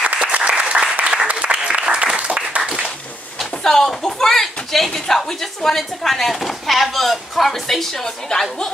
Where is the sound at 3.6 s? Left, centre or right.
Centre.